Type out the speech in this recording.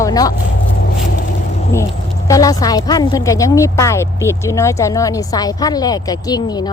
เนาะ นี่ แต่ละสายพันธุ์เพิ่นก็ยังมีป้ายติดอยู่เนาะจ้ะเนาะนี่สายพันธุ์แรกก็กิ่งนี่เนาะ